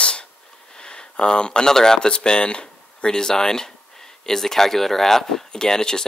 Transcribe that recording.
Another app that's been redesigned is the calculator app. Again, it's just